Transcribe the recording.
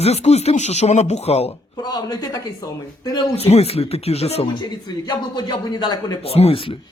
В зв'язку з тим, що вона бухала. Правильно, і ти такий самий. Ти не лучший. В смислі такий же самий? Ти не лучший від своїх. Яблуко від яблуні далеко не В падає. смислі?